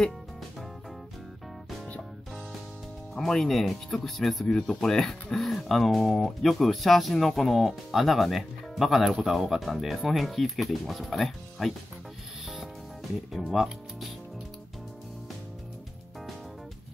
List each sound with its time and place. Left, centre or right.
3.2 s speech: centre
13.5 s speech: centre